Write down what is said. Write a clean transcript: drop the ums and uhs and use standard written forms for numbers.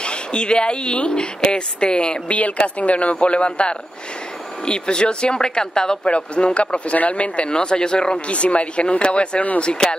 Y de ahí, vi el casting de No Me Puedo Levantar. Y pues yo siempre he cantado, pero pues nunca profesionalmente, ¿no? O sea, yo soy ronquísima y dije, nunca voy a hacer un musical.